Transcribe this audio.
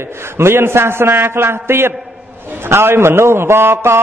មានសាសនាខ្លះទៀតឲ្យមនុស្សអង្វរក។